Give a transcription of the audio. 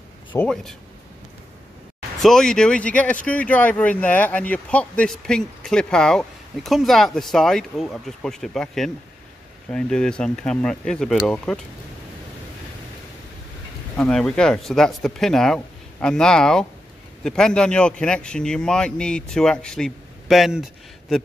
Sorted. So all you do is you get a screwdriver in there and you pop this pink clip out. It comes out the side. Oh, I've just pushed it back in. Trying to do this on camera is a bit awkward. And there we go. So that's the pin out. And now, depending on your connection, you might need to actually bend the